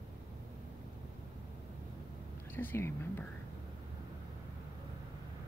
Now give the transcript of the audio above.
How does he remember?